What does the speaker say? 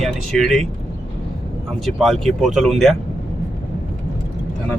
आणि शिर्डी आमची पालखी पोचल उद्या. त्यांना.